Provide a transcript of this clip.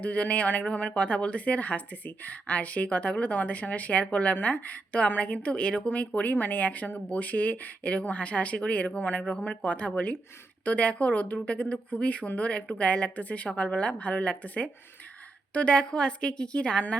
দুজনে অনেক রকমের কথা বলতেছি আর হাসতেছি, আর সেই কথাগুলো তোমাদের সঙ্গে শেয়ার করলাম না। তো আমরা কিন্তু এরকমই করি, মানে একসঙ্গে বসে এরকম হাসাহাসি করি, এরকম অনেক রকমের কথা বলি। তো দেখো রোদ্দুরটা কিন্তু খুবই সুন্দর, একটু গায়ে লাগতেছে সকালবেলা, ভালো লাগতেছে। তো দেখো আজকে কি কি রান্না।